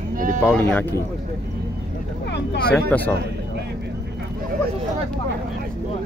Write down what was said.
É de Paulinho aqui. Certo, pessoal?